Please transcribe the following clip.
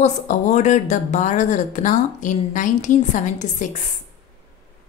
Was awarded the Bharat Ratna in 1976.